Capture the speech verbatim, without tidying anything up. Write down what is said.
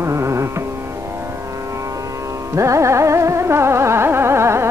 Na na.